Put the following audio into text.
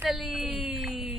Italy.